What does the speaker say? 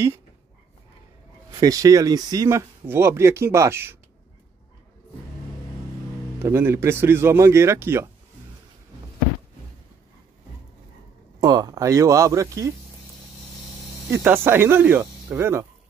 Fechei ali em cima, vou abrir aqui embaixo. Tá vendo? Ele pressurizou a mangueira aqui, ó. Ó, aí eu abro aqui e tá saindo ali, ó. Tá vendo?